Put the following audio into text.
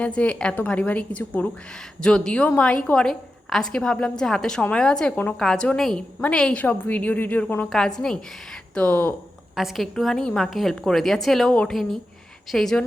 যে এত ভারী ভারী কিছু করুক, যদিও মাই করে। আজকে ভাবলাম যে হাতে সময়ও আছে, কোনো কাজও নেই, মানে এই সব ভিডিও টিডিওর কোনো কাজ নেই, তো আজকে একটুখানি মাকে হেল্প করে দিই। আর ছেলেও ওঠেনি, সেই জন্য।